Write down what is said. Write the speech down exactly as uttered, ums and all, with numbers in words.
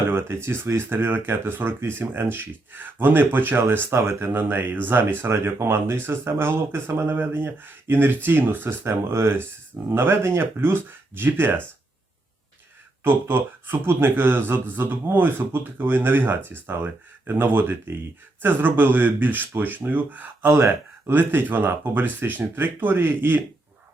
Ці свої старі ракети сорок вісім Н шість, вони почали ставити на неї замість радіокомандної системи головки самонаведення інерційну систему е, наведення плюс G P S. Тобто супутник е, за, за допомогою супутникової навігації стали наводити її. Це зробило її більш точною, але летить вона по балістичній траєкторії і.